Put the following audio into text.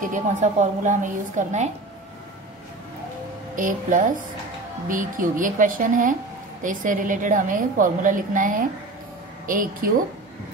के लिए कौन सा फॉर्मूला हमें यूज़ करना है? A plus B cube. ये क्वेश्चन है तो इससे रिलेटेड हमें फॉर्मूला लिखना है। A cube।